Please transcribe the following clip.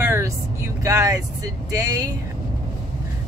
First, you guys, today